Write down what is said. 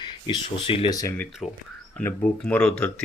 એ શોષી લેશે મિત્રો. અને ભૂખમરો ધરતી.